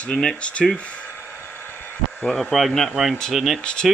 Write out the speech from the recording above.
To the next tooth. Right, I've round that round to the next tooth.